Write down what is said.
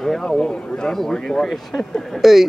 Hey,